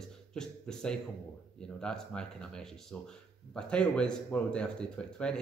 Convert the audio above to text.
Just recycle more, you know, that's my kind of message. So my title is World Earth Day 2020.